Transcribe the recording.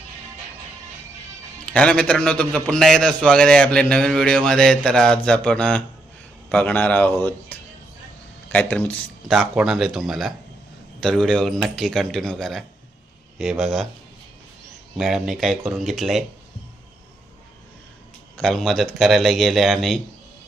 Hello मित्रांनो, तुमचं पुन्हा एकदा स्वागत आहे आपल्या नवीन व्हिडिओमध्ये. तर आज आपण बघणार आहोत काहीतरी, मी दाखवणार आहे तुम्हाला, तर व्हिडिओ नक्की कंटिन्यू करा. हे बघा, मॅडमने काय करून घेतलं आहे. काल मदत करायला गेले आणि.